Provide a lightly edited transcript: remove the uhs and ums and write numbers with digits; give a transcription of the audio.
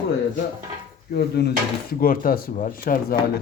Buraya da gördüğünüz gibi sigortası var. Şarj aleti.